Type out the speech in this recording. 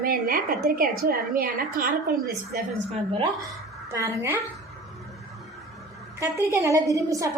இல்லை, கத்திரிக்காய் வச்சு ஒரு அருமையான காரக்குழம்பு ரெசிபி தான் ஃப்ரெண்ட்ஸ் பண்ண போகிறோம். பாருங்கள், கத்திரிக்காய் நல்லா விரும்பி சாப்பிட்ற.